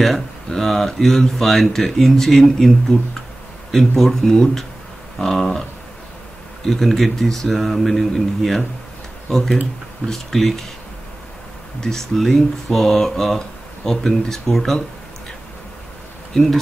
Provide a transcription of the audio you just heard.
Here you will find Inchain import mode. You can get this menu in here. Okay, just click this link for open this portal. In this